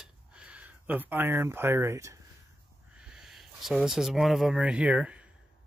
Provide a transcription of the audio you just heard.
Of iron pyrite. So this is one of them right here.